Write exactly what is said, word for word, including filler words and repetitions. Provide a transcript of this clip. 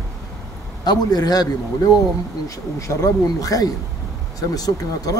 أبو الإرهابي، ما هو لواء ومشربه انه خاين. سامي السبكي. أنا.